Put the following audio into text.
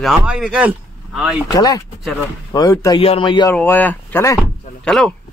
हाँ भाई निकल। हाँ भाई। चले? चलो। ओए, तैयार मैयार हो गया। चले? चलो। चलो।